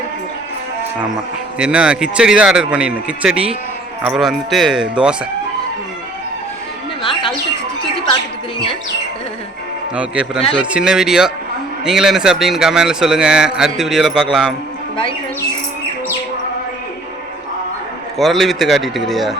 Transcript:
ஆமாம், என்ன கிச்சடி தான் ஆர்டர் பண்ணியிருந்தேன். கிச்சடி அப்புறம் வந்துட்டு தோசை. என்னம்மா கழுத்தை சுற்றி சுற்றி பார்த்துட்டு இருக்கிறீங்க? ஓகே ஃப்ரெண்ட்ஸ், ஒரு சின்ன வீடியோ. நீங்களும் என்ன சாப்பிட்டீங்கன்னு கமெண்ட்டில் சொல்லுங்கள். அடுத்த வீடியோவில் பார்க்கலாம். Bye friends. குரலி வித்து காட்டிட்டு இருக்கிறியா?